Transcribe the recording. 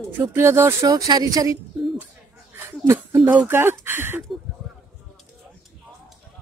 সুপ্রিয় দর্শক, সারি সারি নৌকা।